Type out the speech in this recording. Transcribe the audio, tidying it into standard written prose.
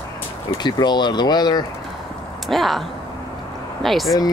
It'll keep it all out of the weather. Yeah. Nice. And